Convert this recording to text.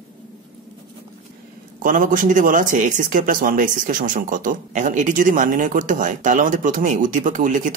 ক নম্বর কোশ্চেনটিতে বলা আছে x square plus 1 by x square সমান কত। এখন এটি যদি মান নির্ণয় করতে হয় তাহলে আমাদের প্রথমেই উদ্দীপকে উল্লেখিত।